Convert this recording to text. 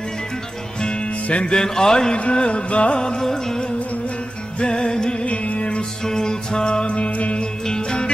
Senden ayrılalı benim sultanım.